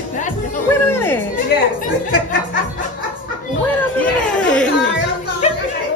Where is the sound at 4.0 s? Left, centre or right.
Centre.